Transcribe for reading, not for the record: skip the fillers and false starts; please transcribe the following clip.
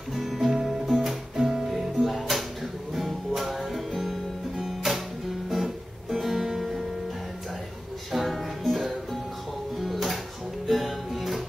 เปลี่ยนแปลงทุกวัน แต่ใจของฉันจะมันคงและคงเดิมอยู่